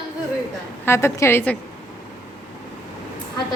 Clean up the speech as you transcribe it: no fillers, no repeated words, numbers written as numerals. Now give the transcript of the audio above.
हातात खेळायचं. हातात.